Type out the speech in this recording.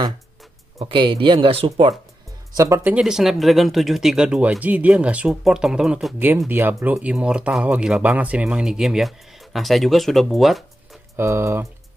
Oke, dia nggak support. Sepertinya di Snapdragon 732G dia nggak support teman-teman untuk game Diablo Immortal. Wah, gila banget sih memang ini game ya. Nah, saya juga sudah buat.